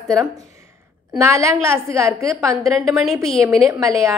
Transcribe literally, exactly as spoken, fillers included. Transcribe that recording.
നാലാം ക്ലാസ്സുകാർക്ക് പന്ത്രണ്ട് മണി പി എമ്മിന് മലയാളം.